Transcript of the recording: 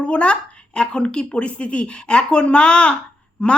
না এখন কি পরিস্থিতি। এখন মা।